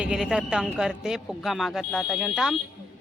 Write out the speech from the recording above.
गेली तर तंग करते, फुग्गा मागतला आता घेऊन. थांब.